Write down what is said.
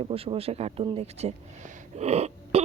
বসে বসে কার্টুন দেখছে।